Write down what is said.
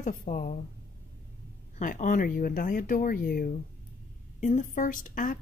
The fall. I honor you and I adore you. In the first act.